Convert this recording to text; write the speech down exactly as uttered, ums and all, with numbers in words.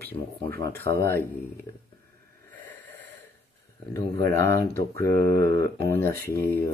Puis mon conjoint travaille. Et, euh, donc voilà, donc euh, on a fait.